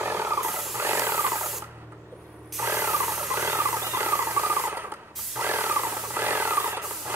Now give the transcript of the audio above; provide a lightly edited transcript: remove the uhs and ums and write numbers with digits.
(no speech)